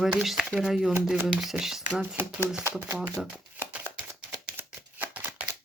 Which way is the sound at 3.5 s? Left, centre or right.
Right.